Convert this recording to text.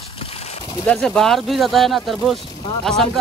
इधर से बाहर भी जाता है ना तरबूज? हाँ, असम का।